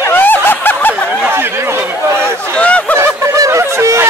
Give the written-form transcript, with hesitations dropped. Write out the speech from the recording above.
Lucia di nuovo. Lucia!